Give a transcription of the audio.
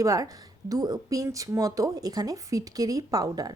এবার 2 পিঞ্চ মতো এখানে ফিটকিরি পাউডার।